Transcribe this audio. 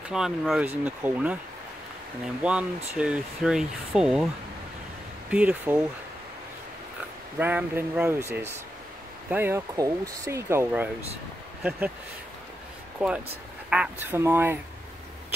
Climbing rose in the corner, and then 1, 2, 3, 4 beautiful rambling roses. They are called seagull rose. Quite apt for my